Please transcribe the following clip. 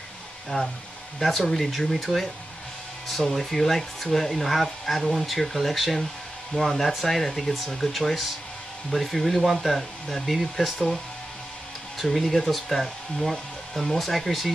That's what really drew me to it. So if you like to, you know, add one to your collection, more on that side, I think it's a good choice. But if you really want that BB pistol to really get the most accuracy.